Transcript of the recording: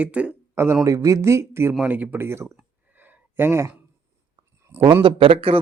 வைத்து அதனுடைய விதி தீர்மானிக்கப்படுகிறது. ஏங்க, குழந்தை பிறக்கிறது.